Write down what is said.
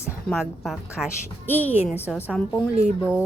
Magpa-cash in. So, 10,000.